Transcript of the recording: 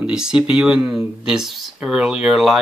The CPU in this earlier life.